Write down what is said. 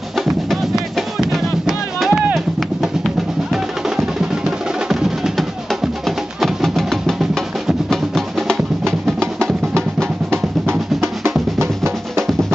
No se escucha la palma, a ver.